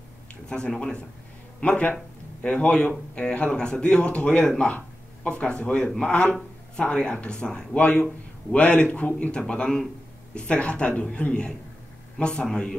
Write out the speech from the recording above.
Saasay noqonaysaa. Marka hooyo hadalkaas haddii horta hooyadeed ma aha, qofkaasi hooyadeed ma ahan, saa aniga aan qirsanahay, waayo waalidku inta badan isaga xataa hadduu xun yahay ma sameeyo.